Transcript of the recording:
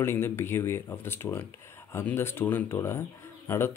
The behaviour of the student, அந்த ஸ்டூடெண்ட்டோட நடத்தை.